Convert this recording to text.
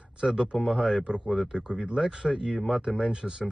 Це допомагає проходити ковід легше і мати менше симптомів.